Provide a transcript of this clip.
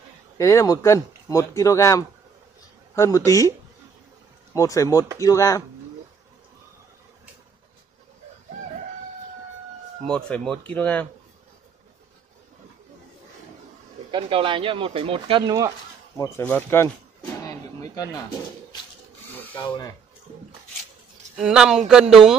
Cái đấy là 1 cân, 1 kg. Hơn một tí. 1,1 kg. 1,1 kg. Cân cầu này nhá, 1,1 cân đúng không ạ? 1,1 cân. Cái này được mấy cân à? Một cầu này. 5 cân đúng.